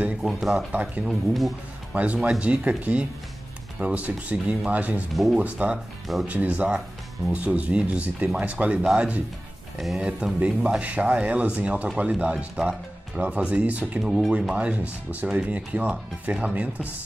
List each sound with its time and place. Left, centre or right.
0.2 s speech: centre
0.7 s speech: right
1.0 s speech: centre
2.2 s speech: centre
14.0 s speech: centre
14.5 s speech: centre